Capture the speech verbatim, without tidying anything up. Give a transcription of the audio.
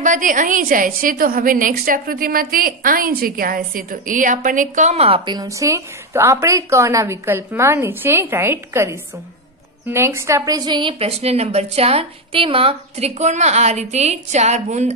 બાદ એ અહીં જાય છે, તો હવે નેક્સ્ટ આકૃતિમાં તે અહીં જગ્યા હશે, તો એ આપણને કમાં આપેલું છે, તો આપણે ક ના વિકલ્પમાં નીચે રાઈટ કરીશું. નેક્સ્ટ આપણે જોઈએ પ્રશ્ન નંબર ચાર. તેમાં ત્રિકોણમાં આ રીતે ચાર બૂંદ.